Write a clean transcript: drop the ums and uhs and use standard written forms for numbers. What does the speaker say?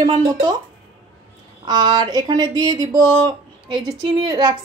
পরিমাণ মতো। আর এখানে দিয়ে দিব এই যে চিনি রাখছি।